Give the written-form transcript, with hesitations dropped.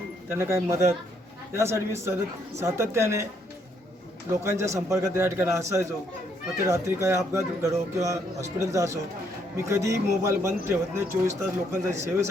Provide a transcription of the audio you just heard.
त्यांना काही मदत, यासाठी मी सातत्याने लोकांच्या संपर्कात या ठिकाणी असायचो. मग ते रात्री काही अपघात घडो किंवा हॉस्पिटलचा असो, मी कधीही मोबाईल बंद ठेवत नाही. 24 तास लोकांच्या सेवेसाठी.